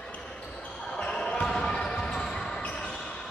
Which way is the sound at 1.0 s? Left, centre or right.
Centre.